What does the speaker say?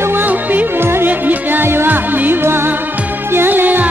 အောင်ပြီးပါတဲ့ မေတ္တာရွာလေးပါ ပြန်လဲ။